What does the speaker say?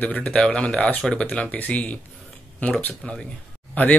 இதை விட்டுட்டு தேவையில்லாமல் இந்த ஆஸ்ட்ராய்டு பற்றிலாம் பேசி மூட் அப்செட் பண்ணாதீங்க. அதே.